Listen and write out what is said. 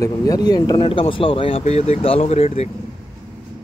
यार ये इंटरनेट का मसला हो रहा है यहाँ पे, ये देख दालों के रेट देख।